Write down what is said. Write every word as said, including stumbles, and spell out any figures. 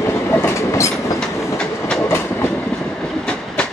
(no speech)